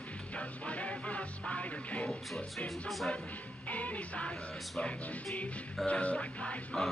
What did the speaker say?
Does whatever a spider can. Up to like 2007. Any size. Spider-Man.